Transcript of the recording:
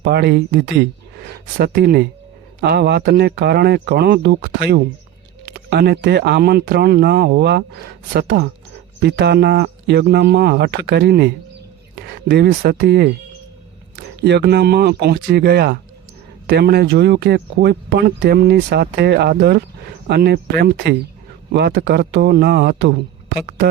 પાડી દીધી. સતીને આ વાતને કારણે ઘણું દુઃખ થયું અને તે આમંત્રણ ન હોવા છતાં પિતાના યજ્ઞમાં હઠ કરીને દેવી સતીએ યજ્ઞમાં પહોંચી ગયા. તેમણે જોયું કે કોઈ પણ તેમની સાથે આદર અને પ્રેમથી વાત કરતો ન હતું. ફક્ત.